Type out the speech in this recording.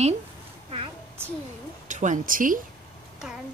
19, 20,